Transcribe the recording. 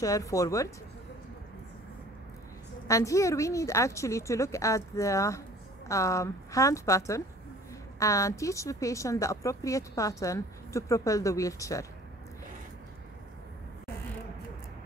Forward. And here we need actually to look at the hand pattern and teach the patient the appropriate pattern to propel the wheelchair.